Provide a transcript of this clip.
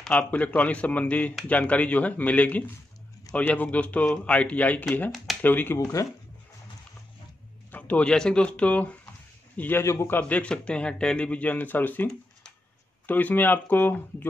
आपको इलेक्ट्रॉनिक्स संबंधी जानकारी जो है मिलेगी। और यह बुक दोस्तों ITI की है, थ्योरी की बुक है। तो जैसे कि दोस्तों यह जो बुक आप देख सकते हैं टेलीविज़न सर्विसिंग, तो इसमें आपको जो